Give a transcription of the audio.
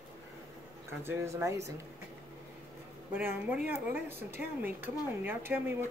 Because it is amazing. But what do y'all listen? Tell me. Come on, y'all tell me what.